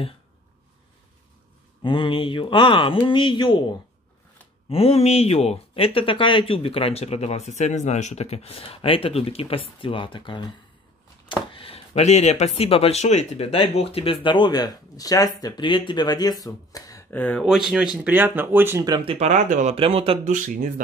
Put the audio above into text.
Мумиё. А, мумиё. Мумиё. Это такая тюбик раньше продавался. Я не знаю, что такое. А это тюбик и пастила такая. Валерия, спасибо большое тебе. Дай Бог тебе здоровья, счастья. Привет тебе в Одессу. Очень-очень приятно. Очень прям ты порадовала. Прям вот от души. Не знаю.